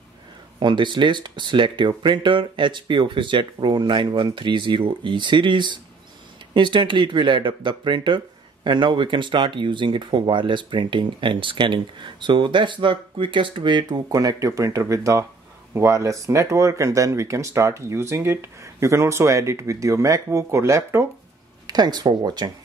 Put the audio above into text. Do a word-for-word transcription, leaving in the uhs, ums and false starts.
On this list, select your printer, H P OfficeJet Pro nine one three zero E series. Instantly it will add up the printer, and now we can start using it for wireless printing and scanning. So that's the quickest way to connect your printer with the wireless network, and then we can start using it. You can also add it with your MacBook or laptop. Thanks for watching.